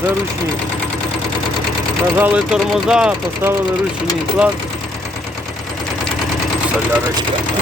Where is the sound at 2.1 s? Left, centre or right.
Centre.